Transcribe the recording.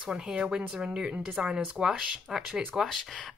This one here, Winsor & Newton Designers Gouache. Actually, it's gouache.